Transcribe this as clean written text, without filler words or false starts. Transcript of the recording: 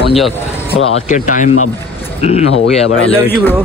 और रात के टाइम अब हो गया बड़ा लेट।